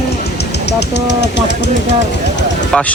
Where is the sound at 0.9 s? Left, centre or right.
Left.